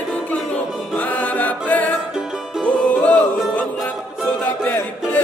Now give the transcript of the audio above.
Do quilombo Marapé. Oh, oh, oh, vamos lá, sou da pele preta.